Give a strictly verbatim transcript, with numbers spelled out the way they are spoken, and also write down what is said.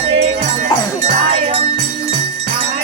நம சிவாயம்.